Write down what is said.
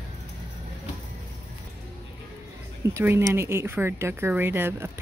$3.98 for a decorative